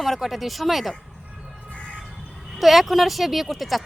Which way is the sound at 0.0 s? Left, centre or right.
Centre.